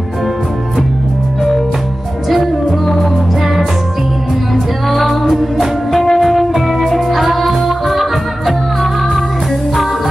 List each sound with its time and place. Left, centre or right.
2.2 s music: centre
4.8 s music: centre